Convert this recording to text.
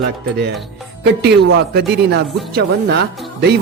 ಕಟ್ಟಿರುವ ಕದಿರಿನ ಗುಚ್ಛವನ್ನ ದೈವ.